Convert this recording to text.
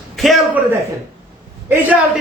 খেয়াল করে দেখেন, এই যে।